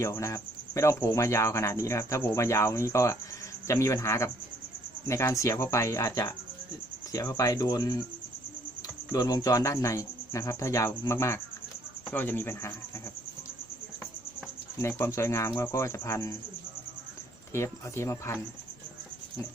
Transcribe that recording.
ยวนะครับ ไม่ต้องโผล่มายาวขนาดนี้นะครับ ถ้าโผล่มายาวนี้ก็ จะมีปัญหากับ ในการเสียบเข้าไปอาจจะ เสียบเข้าไปโดนวงจรด้านในนะครับ ถ้ายาวมากๆ ก็จะมีปัญหานะครับ ในความสวยงามก็จะพัน เทปเอาเทปมาพัน